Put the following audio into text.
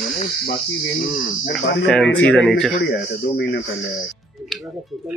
बाकी and see the nature. थोड़ी आया था, 2 महीने पहले आया।